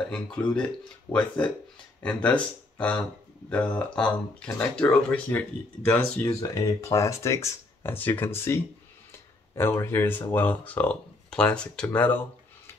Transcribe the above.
Included with it. And this the connector over here does use a plastics, as you can see, and over here as well, so plastic to metal.